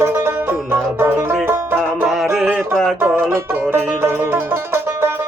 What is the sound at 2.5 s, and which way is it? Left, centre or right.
Music, centre.